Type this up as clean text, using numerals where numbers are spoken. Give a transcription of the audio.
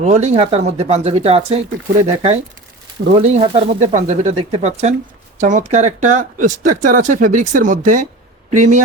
Rolling হাতার মধ্যে পাঞ্জাবিটা আছে, একটু খুলে দেখাই। রোলিং হাতার মধ্যে পাঞ্জাবিটা দেখতে পাচ্ছেন, চমৎকার একটা স্ট্রাকচার আছে ফেব্রিক্সের মধ্যে, প্রিমিয়াম।